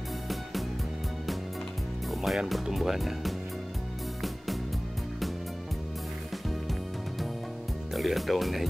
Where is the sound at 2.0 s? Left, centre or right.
Centre.